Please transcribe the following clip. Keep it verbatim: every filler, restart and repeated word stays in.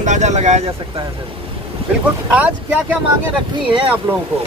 अंदाजा लगाया जा सकता है सर। बिल्कुल, आज क्या क्या मांगे रखनी है आप लोगों को?